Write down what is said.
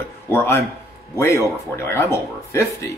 Or I'm way over 40, like I'm over 50.